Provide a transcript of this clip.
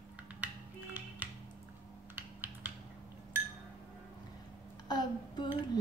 अब।